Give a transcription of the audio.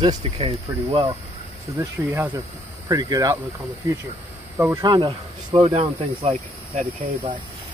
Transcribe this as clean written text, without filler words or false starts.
Decay pretty well. So this tree has a pretty good outlook on the future. But we're trying to slow down things like that decay by